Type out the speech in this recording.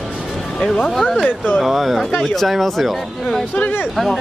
え、100高いよ。売っちゃいますよ。うん、それで。